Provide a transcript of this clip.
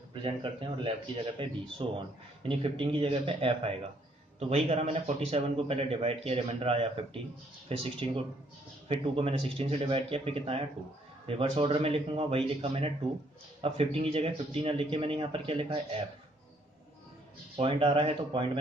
Present करते हैं और लेफ्ट की जगह पे B, so on, यानी 15 की जगह पे एफ आएगा। तो वही करा मैंने, 47 को पहले डिवाइड किया, रिमाइंडर आया 15, फिर 16 को, फिर 2 को मैंने 16 से डिवाइड किया, फिर कितना आया 2। रिवर्स ऑर्डर में लिखूंगा, वही लिखा मैंने 2। अब 15 की जगह 15 ना लिख के मैंने यहाँ पर क्या लिखा है, एफ। पॉइंट आ रहा है तो पॉइंट।